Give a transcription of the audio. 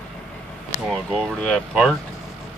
You want to go over to that park?